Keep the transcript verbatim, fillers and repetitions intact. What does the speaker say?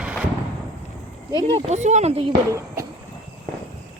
எங்க புசுவானம் தூக்கி போடு.